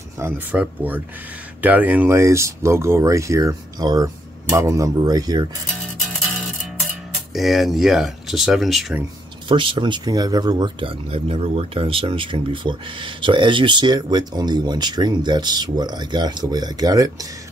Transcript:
On the fretboard. Dot inlays, logo right here, or model number right here. And yeah, it's a 7-string. First 7-string I've ever worked on. I've never worked on a 7-string before. So as you see it with only one string, that's what I got, the way I got it.